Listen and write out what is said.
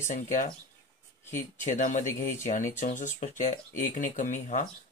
संख्या ही छेदामध्ये घ्यायची आणि 64पेक्षा एकने कमी हा.